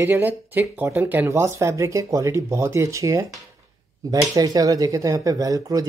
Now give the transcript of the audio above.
Material है thick cotton canvas fabric है, quality बहुत ही अच्छी है। बैक साइड से अगर देखें तो यहाँ पे वेलक्रो।